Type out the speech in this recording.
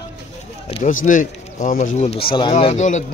حاج حسني مشغول بالصلاة على النبي.